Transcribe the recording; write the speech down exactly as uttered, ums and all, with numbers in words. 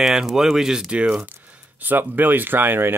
Man, what did we just do? So Billy's crying right now.